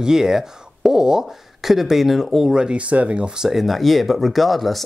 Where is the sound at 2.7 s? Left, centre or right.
Right.